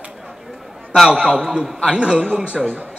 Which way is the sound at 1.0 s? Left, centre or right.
Centre.